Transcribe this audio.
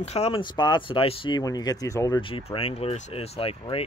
Common spots that I see when you get these older Jeep Wranglers is like right